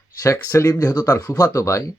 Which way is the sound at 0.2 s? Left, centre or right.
Left.